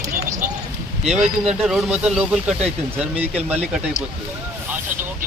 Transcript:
ఏమైతుందంటే రోడ్ మొత్తం లోపల కట్ అవుతుంది సార్, మీదికెళ్ళి మళ్ళీ కట్ అయిపోతుంది.